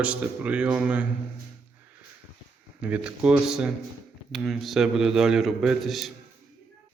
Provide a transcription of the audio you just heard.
Бачите, пройоми, відкоси. Ну і все буде далі робитись.